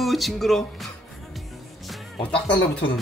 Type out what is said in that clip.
징그러. 딱 달라붙었는데.